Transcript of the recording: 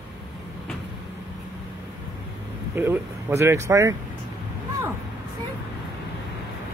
Was it expired? No. See?